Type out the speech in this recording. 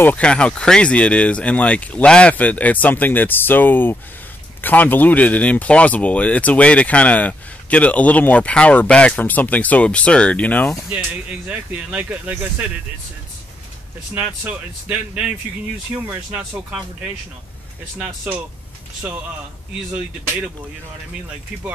Kind of how crazy it is and like laugh at something that's so convoluted and implausible. It's a way to kind of get a little more power back from something so absurd, you know? Yeah, exactly. And like I said, it's not so. It's then if you can use humor, it's not so confrontational. It's not so easily debatable. You know what I mean? Like people